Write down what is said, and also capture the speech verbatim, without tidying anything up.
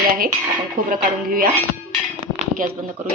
आहे. आपण खोबरं काढून घेऊया. गॅस बंद करूया.